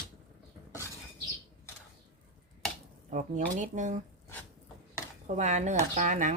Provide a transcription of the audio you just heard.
ออกเหนียวนิดนึง เพราะว่าเนื้อปลาหนัง